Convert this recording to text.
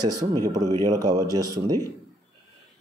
మీకు ఇప్పుడు వీడియోలో కవర్ చేస్తుంది.